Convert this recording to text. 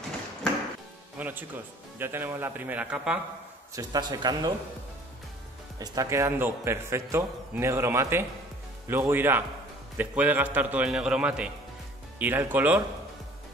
Bueno chicos, ya tenemos la primera capa, se está secando, está quedando perfecto, negro mate. Luego irá, después de gastar todo el negro mate, irá el color.